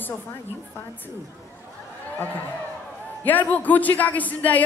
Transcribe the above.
So fine, you fine too. Okay. 여러분, 구찌 가겠습니다.